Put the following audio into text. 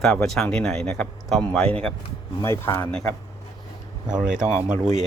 ทราบว่าช่างที่ไหนนะครับซ่อมไว้นะครับ ไม่ผ่านนะครับ เราเลยต้องเอามาลุย